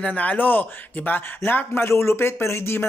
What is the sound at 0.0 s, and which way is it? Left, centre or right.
Speech, left.